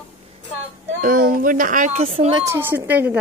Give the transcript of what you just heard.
Burada arkasında çeşitleri de.